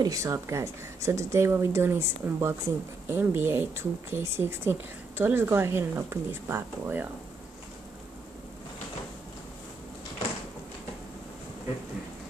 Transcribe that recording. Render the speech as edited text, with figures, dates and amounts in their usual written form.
What is up, guys? So today what we're doing is unboxing NBA 2K16. So let's go ahead and open this bad boy up.